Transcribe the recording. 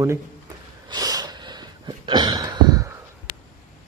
Nih.